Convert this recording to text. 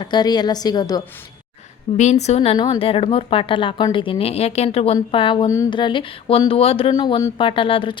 ತರಕಾರಿ ಎಲ್ಲ ಸಿಗೋದು. ಬೀನ್ಸು ನಾನು ಒಂದು 2-3 ಪಾಟಲ್ಲಿ ಹಾಕ್ಕೊಂಡಿದ್ದೀನಿ. ಯಾಕೆಂದರೆ ಒಂದರಲ್ಲಿ ಒಂದು ಹೋದ್ರೂ ಒಂದು ಪಾಟಲ್ಲಾದರೂ.